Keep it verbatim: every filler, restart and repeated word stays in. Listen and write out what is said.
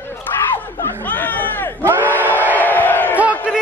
Talk to the